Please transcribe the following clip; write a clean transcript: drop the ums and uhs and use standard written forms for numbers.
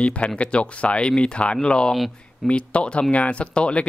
มีแผ่นกระจกใส มีฐานรอง มีโต๊ะทำงานสักโต๊ะเ